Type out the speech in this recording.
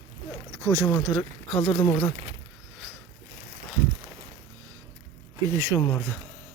Evet, koca mantarı kaldırdım oradan. Bir de şu vardı.